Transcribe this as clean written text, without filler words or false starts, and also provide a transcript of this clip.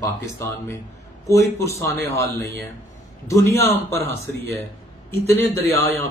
पाकिस्तान में कोई पुरसाने हाल नहीं है, दुनिया हम पर हंस रही है, इतने दरिया यहाँ।